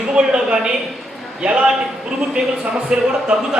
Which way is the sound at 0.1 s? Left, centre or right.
Centre.